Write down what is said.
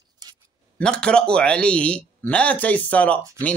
نقرأ عليه ما تيسر من.